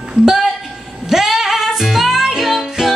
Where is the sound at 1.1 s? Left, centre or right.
Centre.